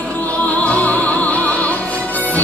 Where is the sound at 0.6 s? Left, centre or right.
Left.